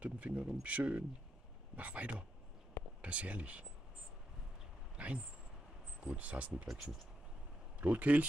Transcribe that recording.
Dem Finger rum. Schön. Mach weiter. Das ist herrlich. Nein. Gut, das hast ein Bröckchen. Rotkehlchen.